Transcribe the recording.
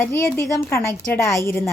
വളരെയധികം കണക്റ്റഡ് ആയിരുന്ന.